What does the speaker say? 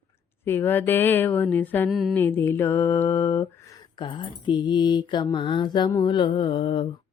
శివదేవుని సన్నిధిలో కార్తీక మాసములో.